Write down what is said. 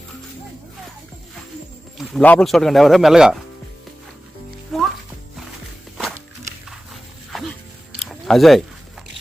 లోపలికి చూడకండి ఎవరు, మెల్లగా. అజయ్.